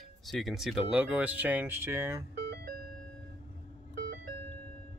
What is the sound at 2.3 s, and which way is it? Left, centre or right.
Music, right.